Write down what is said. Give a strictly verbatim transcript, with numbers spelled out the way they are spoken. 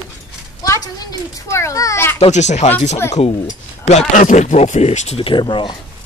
Watch, I'm gonna do twirl back. Don't just say hi, do something cool. Be like, epic brofish to the camera.